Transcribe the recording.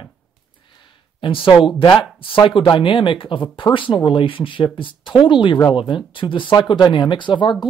And so that psychodynamic of a personal relationship is totally relevant to the psychodynamics of our